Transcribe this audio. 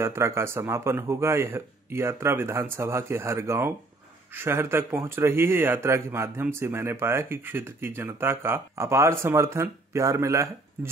यात्रा का समापन होगा। यह यात्रा विधानसभा के हर गांव, शहर तक पहुंच रही है। यात्रा के माध्यम से मैंने पाया कि क्षेत्र की जनता का अपार समर्थन, प्यार मिला है।